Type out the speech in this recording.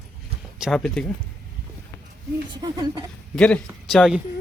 चहा पिते का? घे रे चहा घे.